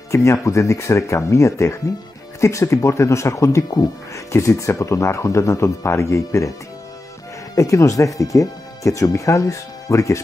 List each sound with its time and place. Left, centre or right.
0.1 s speech: left
7.5 s speech: left